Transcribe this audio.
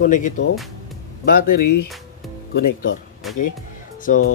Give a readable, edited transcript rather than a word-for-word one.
Connect ito battery connector. Okay? So,